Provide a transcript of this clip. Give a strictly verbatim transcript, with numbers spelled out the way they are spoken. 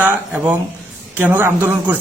এবং কেন আন্দোলন করছে।